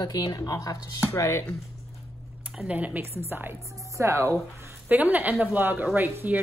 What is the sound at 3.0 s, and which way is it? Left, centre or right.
Speech, right.